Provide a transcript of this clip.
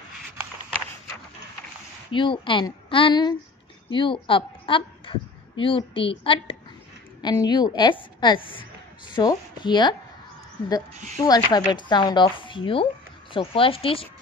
U N un, U up up, U T ut, and U S us. So here the two alphabet sound of U. So first is